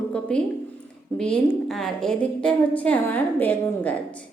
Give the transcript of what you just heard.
ফুলকপি, বিন, আর এদিকটা হচ্ছে আমার বেগুন গাছ।